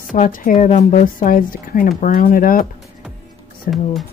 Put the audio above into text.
Saute it on both sides to kind of brown it up. So